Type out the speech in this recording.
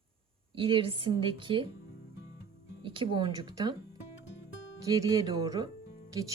İlerisindeki iki boncuktan geriye doğru.